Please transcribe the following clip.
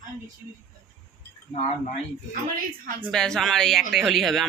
ব্যাস, আমার এই একটাই হলেই হবে।